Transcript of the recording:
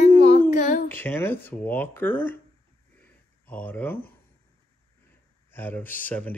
Walker. Kenneth Walker auto out of 70.